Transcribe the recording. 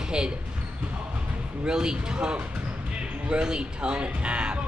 Really toned abs.